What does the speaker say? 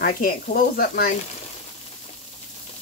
I can't close up my